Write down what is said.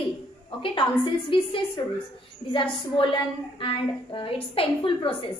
Okay, tonsils we say, students, these are swollen and it's painful process.